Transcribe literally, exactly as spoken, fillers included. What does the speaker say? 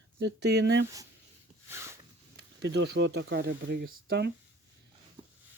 Дитини. Підошва така ребриста.